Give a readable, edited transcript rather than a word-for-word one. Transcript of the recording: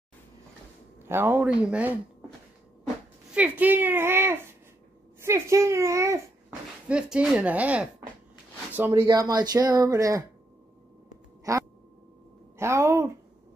How old are you, man? 15 and a half. 15 and a half. 15 and a half. Somebody got my chair over there. How old?